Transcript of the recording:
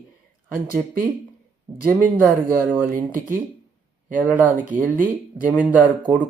అని చెప్పి జమీందారు గారి వాళ్ళ ఇంటికి వెళ్ళడానికి వెళ్ళి జమీందారు కొడుకు.